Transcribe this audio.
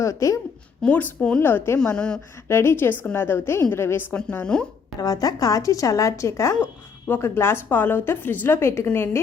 అయితే 3 స్పూన్లు అయితే మనం రెడీ చేసుకున్నది అయితే ఇందులో వేసుకుంటున్నాను. తర్వాత కాచి చల్లార్చాక ఒక గ్లాస్ పాలు అయితే ఫ్రిడ్జ్లో పెట్టుకునండి.